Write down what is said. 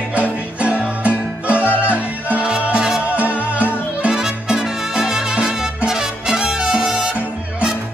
Toda la vida.